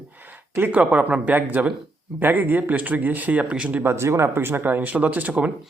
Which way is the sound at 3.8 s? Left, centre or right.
Right.